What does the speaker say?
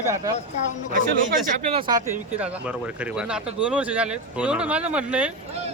आता असे लोकांची आपल्याला साथ आहे विकी दादा. बरोबर, खरी बात. त्यांना आता 2 वर्ष झाले. हो ना. एवढं माझं म्हणणं आहे.